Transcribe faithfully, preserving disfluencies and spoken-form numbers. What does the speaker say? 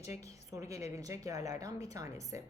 Soru gelebilecek yerlerden bir tanesi.